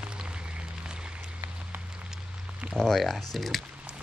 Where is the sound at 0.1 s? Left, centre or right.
Right.